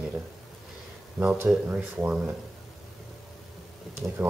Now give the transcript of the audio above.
To melt it and reform it. If you